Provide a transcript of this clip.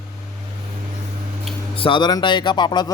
साधारणतः एका पापडाचा.